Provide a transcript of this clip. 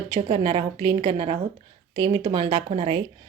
स्वच्छ करणार आहोत, क्लीन करणार आहोत, ते मी तुम्हाला दाखवणार आहे.